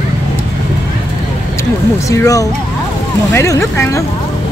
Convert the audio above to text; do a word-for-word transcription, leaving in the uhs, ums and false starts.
Mùi mùi siro, mùi mấy đứa nít ăn á.